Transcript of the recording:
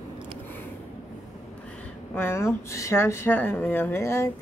Bueno, xa, xa, mira.